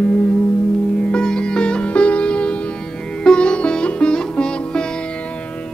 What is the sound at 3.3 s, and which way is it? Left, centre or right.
Music, left.